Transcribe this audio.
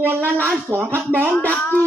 ตัวละ1.2 ล้านครับน้องดักกี้